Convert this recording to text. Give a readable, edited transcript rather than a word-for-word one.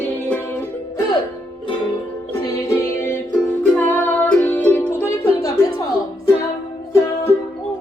1, 끝. 6, 7, 1, 3, 2, 도돌이표니까 맨 처음 3, 3, 5.